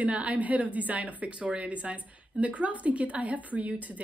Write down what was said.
I'm head of design of Vectoria Designs, and the crafting kit I have for you today